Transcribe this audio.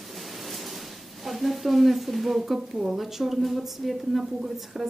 Однотонная футболка поло черного цвета, на пуговицах.